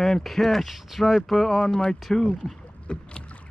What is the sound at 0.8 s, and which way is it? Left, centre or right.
Speech, centre.